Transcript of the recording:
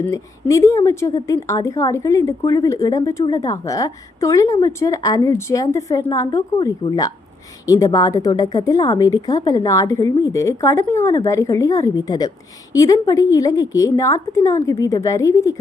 நிதி அமைச்சகத்தின் அதிகாரிகள் இந்த குழுவில் இடம்பெற்றுள்ளதாக தொழில் அமைச்சர் அனில் ஜெயந்த பெர்னாண்டோ கூறியுள்ளார். இந்த மாத தொடக்கத்தில் அமெரிக்கா பல நாடுகள் மீது கடுமையான வரிகளை அறிவித்தது. இதன்படி இலங்கைக்கு 44% வரி.